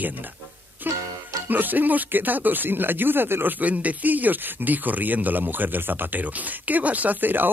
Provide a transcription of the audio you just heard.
Tienda. Nos hemos quedado sin la ayuda de los duendecillos, dijo riendo la mujer del zapatero. ¿Qué vas a hacer ahora?